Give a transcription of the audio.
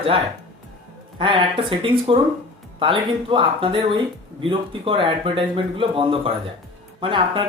যায়? হ্যাঁ, একটা সেটিংস করুন, তাহলে কিন্তু আপনাদের ওই বিরক্তিকর অ্যাডভার্টাইজমেন্টগুলো বন্ধ করা যায়। মানে আপনার